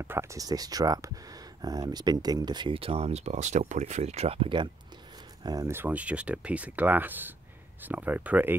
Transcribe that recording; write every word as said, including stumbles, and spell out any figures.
Practice this trap. Um, it's been dinged a few times, but I'll still put it through the trap again. Um, this one's just a piece of glass. It's not very pretty.